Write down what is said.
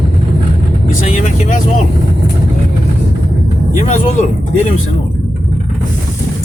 İnsan yemek yemez mi oğlum? Yemez olur mu? Deli misin oğlum?